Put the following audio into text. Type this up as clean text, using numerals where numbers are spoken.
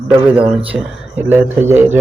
દબાઈ દેવાનું છે, એટલે થઈ જાય.